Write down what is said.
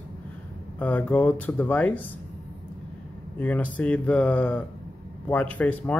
Go to device. You're gonna see the watch face mark.